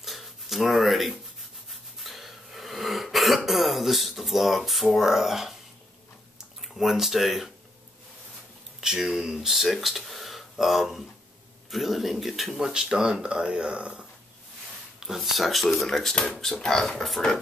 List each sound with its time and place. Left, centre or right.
0.0 s a sound: centre
1.7 s cough: centre
6.6 s speech: centre
8.8 s speech: centre
15.0 s speech: centre